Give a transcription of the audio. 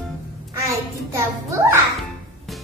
Ai, tentar pular.